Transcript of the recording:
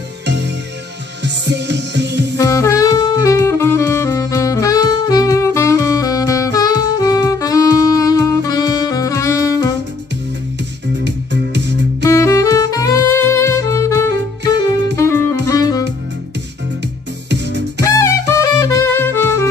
Save me.